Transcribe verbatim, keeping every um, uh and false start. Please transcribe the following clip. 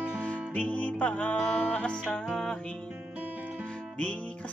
Di pa aasahin, di ka.